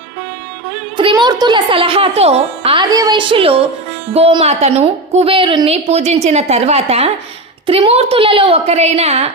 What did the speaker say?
త్రిమూర్తుల సలహాతో ఆర్యవైశ్యులు గోమాతను, కుబేరుణ్ణి పూజించిన తర్వాత త్రిమూర్తులలో ఒకరైన